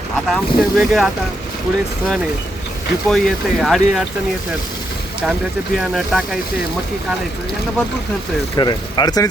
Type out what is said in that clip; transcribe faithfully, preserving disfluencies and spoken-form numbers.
आता आमचे वेगळे, आता पुढे सण आहे, दिपावळी येते, आडी अडचणी येतात, कांद्याचे बियाणं टाकायचे, मकी काढायचं, यांना भरपूर खर्च येतो. खरं आहे. अडचणी.